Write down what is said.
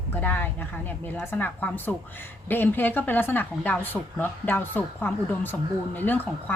ก็ได้นะคะเนี่ยเป็นลักษณะความสุข The Empress ก็เป็นลักษณะของดาวศุกร์เนาะดาวศุกร์ความอุดมสมบูรณ์ในเรื่องของความ